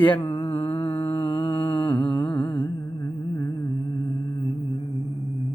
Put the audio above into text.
ยง